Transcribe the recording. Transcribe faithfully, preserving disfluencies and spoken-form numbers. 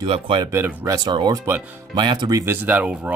Do have quite a bit of Red Star Orbs, but might have to revisit that overall.